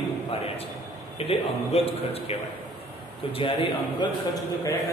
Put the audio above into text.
ઉપાડ્યા છે, એટલે અંગત ખર્ચ કહેવાય. તો જ્યારે અંગત ખર્ચ તો કયા?